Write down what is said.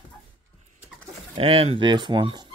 And this one.